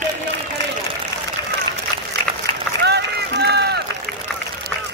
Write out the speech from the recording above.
De Río de Janeiro.